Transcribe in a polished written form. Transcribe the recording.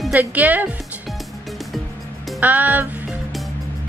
The gift of